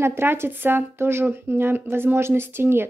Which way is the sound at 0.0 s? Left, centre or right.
Right.